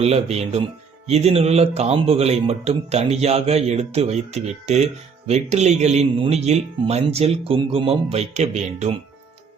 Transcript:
வேண்டும். இதனிலுள்ள காம்புகளை மட்டும் தனியாக எடுத்து வைத்துவிட்டு வெற்றிலைகளின் நுனியில் மஞ்சள் குங்குமம் வைக்க வேண்டும்.